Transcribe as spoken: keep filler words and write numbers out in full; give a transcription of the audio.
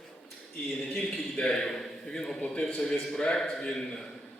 І не тільки ідею, він оплатив цей весь проект, він.